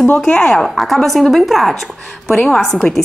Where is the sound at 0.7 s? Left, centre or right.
Centre.